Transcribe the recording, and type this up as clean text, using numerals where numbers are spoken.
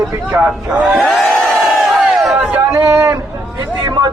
বিচার চাই। আপনারা জানেন, ইতিমধ্যে।